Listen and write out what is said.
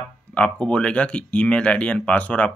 आपको बोलेगा कि email ID and password.